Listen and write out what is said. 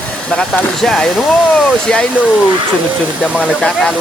Nakatalo siya. Ayun, wow, si Ailo. Sunod-sunod na mga nagtatalo.